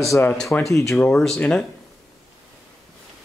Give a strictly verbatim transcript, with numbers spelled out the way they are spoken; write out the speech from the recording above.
Has uh, twenty drawers in it.